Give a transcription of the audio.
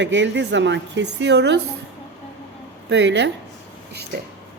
Geldiği zaman kesiyoruz. Böyle işte.